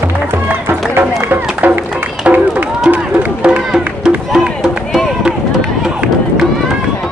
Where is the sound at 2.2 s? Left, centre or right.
Right.